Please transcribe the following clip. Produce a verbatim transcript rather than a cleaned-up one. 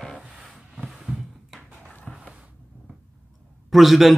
President.